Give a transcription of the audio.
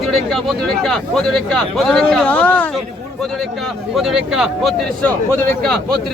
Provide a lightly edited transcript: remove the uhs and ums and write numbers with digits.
টাকা, 35 টাকা, 35 টাকা, 35 টাকা, 35 টাকা, 35 টাকা, 3200, 35 টাকা, 32।